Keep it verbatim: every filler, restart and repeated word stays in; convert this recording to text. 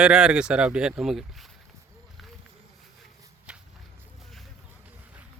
இருக்குது சார் அப்படியே நமக்கு.